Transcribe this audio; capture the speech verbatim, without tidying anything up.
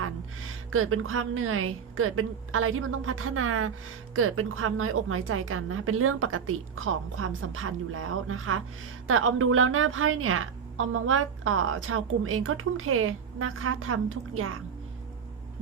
เกิดเป็นความเหนื่อย เกิดเป็นอะไรที่มันต้องพัฒนา เกิดเป็นความน้อยอกน้อยใจกันนะคะเป็นเรื่องปกติของความสัมพันธ์อยู่แล้วนะคะ แต่ออมดูแล้วหน้าไพ่เนี่ย ออมมองว่าชาวกุมภ์เองก็ทุ่มเทนะคะทำทุกอย่าง